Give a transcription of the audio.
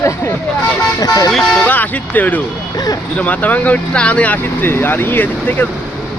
ওই সোজা আসিচ্ছে, ওইটু যেটা মাথা ভাঙ্গা ওইটা আনে আসিচ্ছে, আর ই এদিক থেকে।